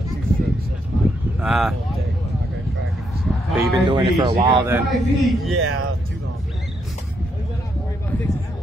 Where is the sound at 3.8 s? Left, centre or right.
Centre.